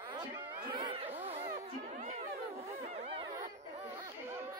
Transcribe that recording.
지금.